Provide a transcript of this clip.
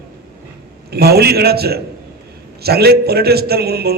माहुलीगडाचं चांगले एक पर्यटन स्थळ म्हणून.